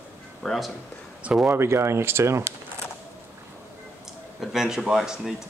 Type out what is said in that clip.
Routing. So why are we going external? Adventure bikes need to